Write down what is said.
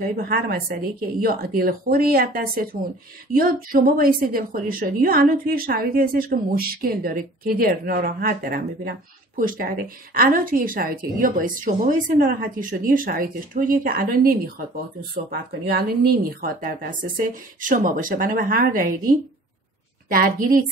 به هر مسئله که یا دلخوری از دستتون یا شما باعث دلخوری شدی یا الان توی شرایطی هستش که مشکل داره، کدر، ناراحت دارم می‌بینم پشت کرده. الان توی شرایطی یا شما باعث ناراحتی شدی یا شرایطش طوریه که الان نمی‌خواد باهاتون صحبت کنه یا الان نمی‌خواد در دسترس شما باشه. بنا به هر دلیلی درگیر یک.